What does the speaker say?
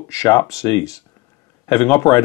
sharp seas. Having operated